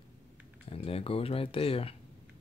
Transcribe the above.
And there goes right there.